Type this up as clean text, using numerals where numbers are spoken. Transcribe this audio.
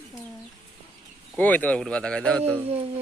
কই তোমার ভূত পাতা দাও তো।